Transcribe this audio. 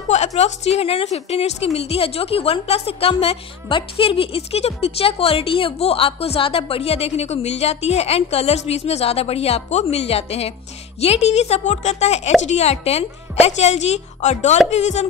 आपको approx 315 nits की मिलती है, जो कि OnePlus से कम है, बट फिर भी इसकी जो पिक्चर क्वालिटी है वो आपको ज़्यादा बढ़िया देखने को मिल जाती है एंड कलर्स भी इसमें ज़्यादा बढ़िया आपको मिल जाते हैं। ये टीवी सपोर्ट करता है HDR10, HLG और डॉल्बी विजन।